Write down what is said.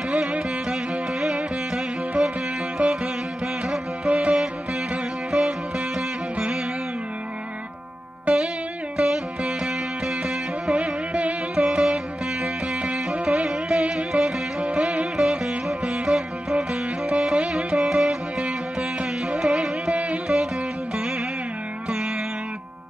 (no speech)